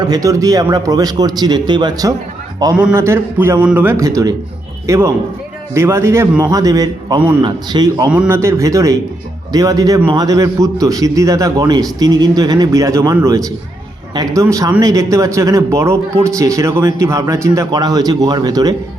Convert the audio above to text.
ভেতর দিয়ে আমরা প্রবেশ করছি, দেখতেই পাচ্ছ অমরনাথের পূজা মণ্ডপের ভেতরে, এবং দেবাদিদেব মহাদেবের অমরনাথ, সেই অমরনাথের ভেতরেই দেবাদিদেব মহাদেবের পুত্র সিদ্ধিদাতা গণেশ, তিনি কিন্তু এখানে বিরাজমান রয়েছে। একদম সামনেই দেখতে পাচ্ছ এখানে বরফ পড়ছে, সেরকম একটি ভাবনা চিন্তা করা হয়েছে গুহার ভেতরে।